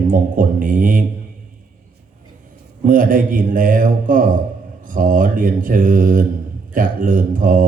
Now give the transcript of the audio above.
มงคลนี้ เมื่อได้ยินแล้วก็ขอเรียนเชิญเจริญพ